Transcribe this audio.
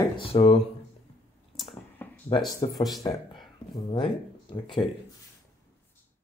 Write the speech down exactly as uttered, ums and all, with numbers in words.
So that's the first step. All right, okay.